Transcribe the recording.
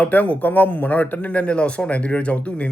နောက်တန်းကို ကောင်းကောင်းမွန်မွန် နောက်တစ်နှစ်နှစ်နှစ်လောက် ဆော့နိုင်သေးတဲ့ကြောင့် သူ့အနေ